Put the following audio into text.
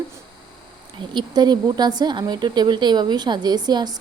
ইফতারি বুট আছে। আমি একটু টেবিলটা এইভাবেই সাজিয়েছি।